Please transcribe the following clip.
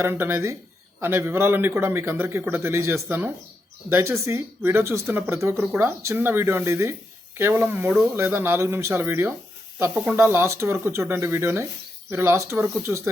Current అనేది అనే వివరాలన్నీ కూడా మీకు అందరికీ కూడా తెలియజేస్తాను. దయచేసి వీడియో చూస్తున్న ప్రతి ఒక్కరు కూడా, చిన్న వీడియో అండి ఇది, కేవలం 3 లేదా 4 నిమిషాల వీడియో. తప్పకుండా లాస్ట్ వరకు చూడండి వీడియోని. మీరు లాస్ట్ వరకు చూస్తే.